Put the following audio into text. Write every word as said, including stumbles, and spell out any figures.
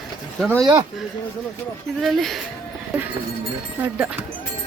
ಇದರಲ್ಲಿ ಅಡ್ಡ.